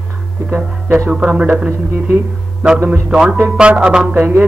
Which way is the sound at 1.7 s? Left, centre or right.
Right.